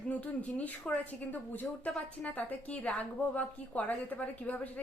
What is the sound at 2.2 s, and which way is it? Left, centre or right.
A woman's voice, left.